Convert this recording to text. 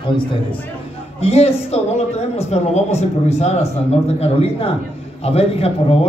Con ustedes. Y esto no lo tenemos, pero lo vamos a improvisar hasta Norte Carolina. A ver, hija, por favor.